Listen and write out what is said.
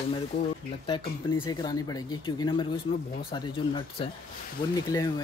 तो मेरे को लगता है कंपनी से करानी पड़ेगी, क्योंकि ना मेरे को इसमें बहुत सारे जो नट्स हैं वो निकले हुए।